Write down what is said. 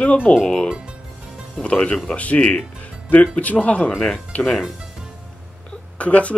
れはもうほぼ大丈夫だし、でうちの母がね、去年9月ぐ